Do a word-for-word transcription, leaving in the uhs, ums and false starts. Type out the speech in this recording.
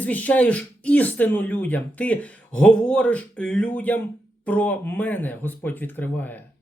Звіщаєш істину людям, ти говориш людям про мене, Господь відкриває.